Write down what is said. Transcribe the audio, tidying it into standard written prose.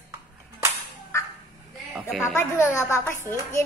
Oke. Gak apa-apa juga nggak apa-apa sih.